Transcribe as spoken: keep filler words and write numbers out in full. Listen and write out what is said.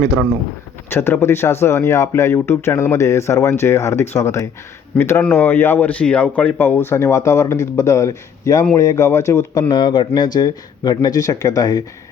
मित्रांनो, छत्रपती शासन या आपल्या यूट्यूब चॅनलमध्ये सर्वांचे हार्दिक स्वागत आहे. मित्रांनो, यावर्षी अवकाळी पाऊस आणि वातावरणातील बदल यामुळे गव्हाचे उत्पन्न घटण्याचे घटण्याची शक्यता आहे.